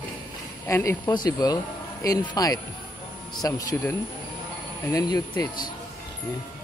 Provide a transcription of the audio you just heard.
And if possible, invite some student and then you teach. Yeah.